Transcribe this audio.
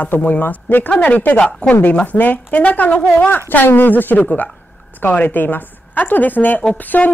と思います。で、かなり手が込んでいますね。で、中の方はチャイニーズシルクが使われています。あとですね、オプション。